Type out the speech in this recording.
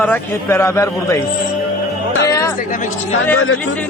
Olarak hep beraber buradayız. Desteklemek için. Sen böyle tut.